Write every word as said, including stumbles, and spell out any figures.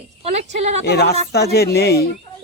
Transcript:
অনেক ছেলেরা এই রাস্তা যে নেই।